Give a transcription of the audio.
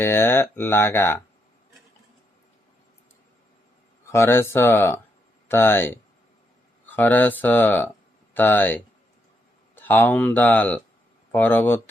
লাগা। খরেছ তাই, খরেছ তাই। থাউমদাল পরবর্তী।